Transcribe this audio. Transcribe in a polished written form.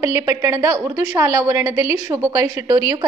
ಪಟ್ಟಣದ ಉರ್ದು ಶಾಲಾವರಣದಲ್ಲಿ ಶೋಬೋಕಾಯಿ ಶಿಟೋರಿಯು.